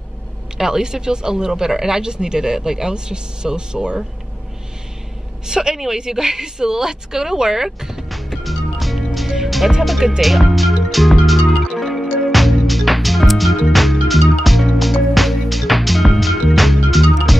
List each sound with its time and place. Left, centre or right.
0.6 s speech: centre
5.5 s a woman's voice: centre
8.5 s music: centre